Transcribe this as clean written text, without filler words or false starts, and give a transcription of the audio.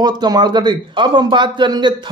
बहुत कमाल का ट्रिक। अब हम बात करेंगे।